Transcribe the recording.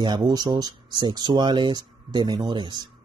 De abusos sexuales de menores.